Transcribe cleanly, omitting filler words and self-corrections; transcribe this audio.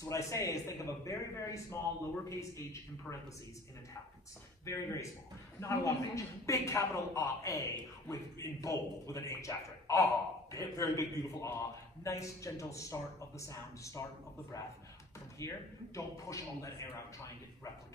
So what I say is think of a very, very small lowercase h in parentheses in italics. Very, very small. Not a lot of H. Big capital A with in bold with an H after it. Ah, very big, beautiful ah. Nice, gentle start of the sound, start of the breath. From here, don't push all that air out trying to replicate.